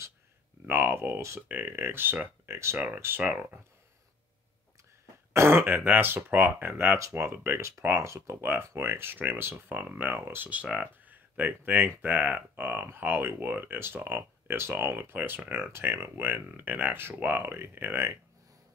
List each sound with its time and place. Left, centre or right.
0.7 s speech: right
5.3 s speech: right
8.4 s speech: right
10.5 s speech: centre